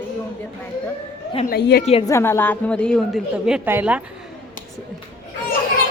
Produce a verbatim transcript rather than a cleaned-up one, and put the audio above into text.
येऊन देत नाही तर ह्यांना एक एक जणाला आतमध्ये येऊन दिलं तर भेटायला.